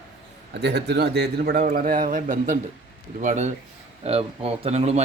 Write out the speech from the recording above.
അദ്ദേഹത്തിനും ഇവിടെ വളരെയേറെ ബന്ധമുണ്ട്. ഒരുപാട് പ്രവർത്തനങ്ങളുമായി.